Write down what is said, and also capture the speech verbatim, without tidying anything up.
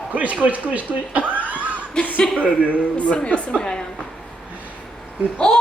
Koş koş koş koş. Süper ya. Isırmıyor, ısırmıyor ayağını.